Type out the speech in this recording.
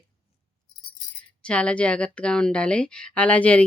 చాలా జాగ్రత్తగా ఉండాలి. అలా జరిగి.